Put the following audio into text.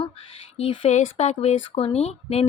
ఈ face pack వేసుకొని నేను.